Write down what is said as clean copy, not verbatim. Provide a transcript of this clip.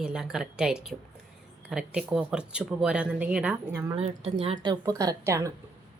എല്ലാം കറക്റ്റായിരിക്കും. കറക്റ്റ് കുറച്ച് ഉപ്പ് പോരാന്നുണ്ടെങ്കിൽ ഇടാം. ഞാൻ ഇട്ട ഉപ്പ് കറക്റ്റാണ്.